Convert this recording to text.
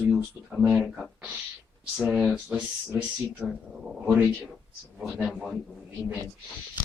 Союз, тут Америка, все, весь світ горить вогнем війни.